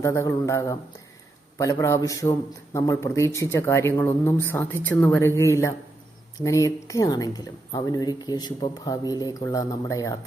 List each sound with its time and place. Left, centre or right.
0.0 s speech: centre